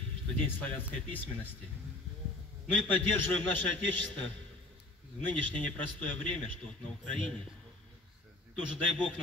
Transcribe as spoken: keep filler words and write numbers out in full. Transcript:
Что День славянской письменности. Ну и поддерживаем наше Отечество в нынешнее непростое время, что вот на Украине. Тоже дай Бог.